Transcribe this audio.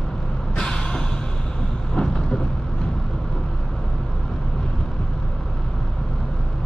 (no speech)